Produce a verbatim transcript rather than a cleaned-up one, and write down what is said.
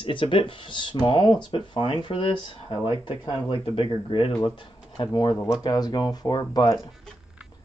It's a bit small, it's a bit fine for this. I like the kind of like the bigger grid. It looked, had more of the look I was going for, but.